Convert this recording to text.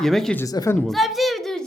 Yemek yiyeceğiz. Efendim oğlum. Sana bir şey.